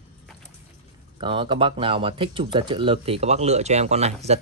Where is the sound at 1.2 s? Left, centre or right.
Centre.